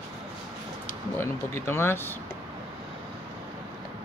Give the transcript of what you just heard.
Bueno, un poquito más.